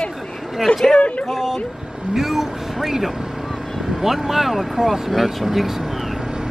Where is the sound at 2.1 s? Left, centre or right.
Centre.